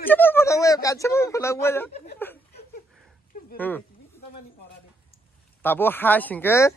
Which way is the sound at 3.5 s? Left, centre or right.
Centre.